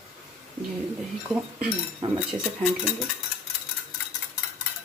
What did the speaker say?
ये दही को हम अच्छे से फेंट लेंगे।